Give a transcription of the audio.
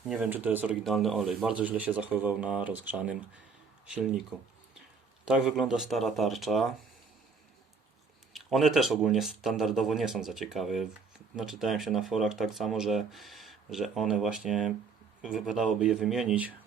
Nie wiem, czy to jest oryginalny olej. Bardzo źle się zachowywał na rozgrzanym silniku. Tak wygląda stara tarcza. One też ogólnie standardowo nie są za ciekawe. Naczytałem się na forach tak samo, że one właśnie wypadałoby je wymienić.